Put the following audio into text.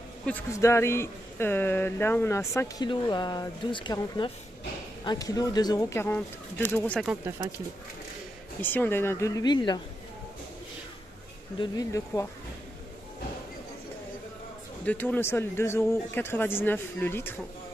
Couscous Dari, là on a 5 kg à 12,49. 1 kg 2,40 €, 2,59 € 1 kg. Ici on a de l'huile. De l'huile de quoi? De tournesol 2,99 € le litre.